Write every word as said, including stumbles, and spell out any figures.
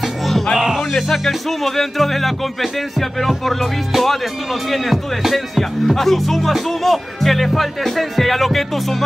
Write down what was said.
A Limón le saca el zumo dentro de la competencia, pero por lo visto, Hades, tú no tienes tu decencia. A su zumo asumo que le falta esencia y a lo que tú sumas.